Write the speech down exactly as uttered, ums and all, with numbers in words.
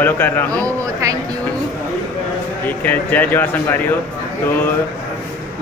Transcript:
Follow कर रहा हूँ। ओहो, thank you. ठीक है, जय जोहार संगवारी हो। तो।